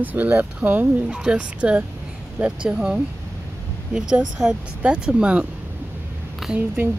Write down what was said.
Since we left home, you've just left your home. You've just had that amount, and you've been.